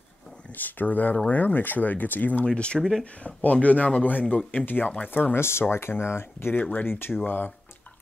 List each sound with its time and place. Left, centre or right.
0.6 s speech: left
2.4 s speech: left
2.8 s speech: centre
3.3 s speech: left
5.3 s speech: left
6.5 s speech: left
6.9 s speech: left